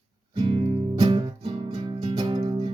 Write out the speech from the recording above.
(no speech)